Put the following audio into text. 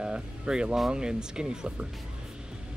very long and skinny flipper.